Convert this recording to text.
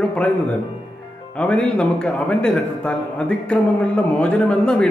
ഇവിടെ പറയുന്നത്, അവനിൽ നമുക്ക് അവന്റെ രക്തത്താൽ അതിക്രമങ്ങളുടെ മോചനമെന്ന.